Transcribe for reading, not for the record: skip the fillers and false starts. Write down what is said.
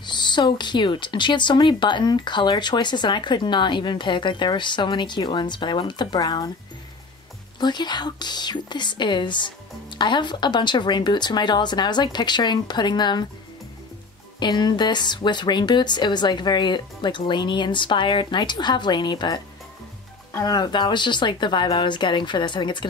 So cute. And she had so many button color choices and I could not even pick. Like, there were so many cute ones, but I went with the brown. Look at how cute this is. I have a bunch of rain boots for my dolls and I was like picturing putting them in this with rain boots. It was like very like Lainey inspired, and I do have Lainey, but I don't know, that was just like the vibe I was getting for this. I think it's gonna